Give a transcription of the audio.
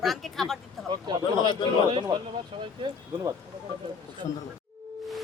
প্রাণকে খাবার দিতে হবে। ধন্যবাদ, ধন্যবাদ, ধন্যবাদ সবাইকে। ধন্যবাদ। সুন্দর।